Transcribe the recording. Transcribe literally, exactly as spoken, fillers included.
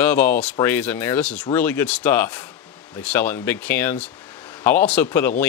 Guv'All sprays in there. This is really good stuff. They sell it in big cans. I'll also put a link.